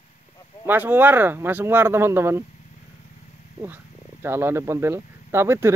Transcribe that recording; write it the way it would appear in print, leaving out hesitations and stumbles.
Mas Muar, Mas Muar teman-teman. Wah, calonnya pentil. Tapi.